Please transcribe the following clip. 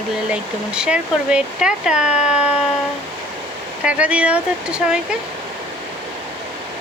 Like, comment, share করবে। Tata. Tata দিয়ে দাও তো একটু সবাইকে।